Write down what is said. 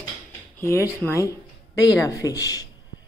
Here's my betta fish.